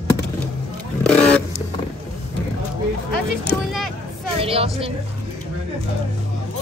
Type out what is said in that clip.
I was just doing that. So You ready, Austin?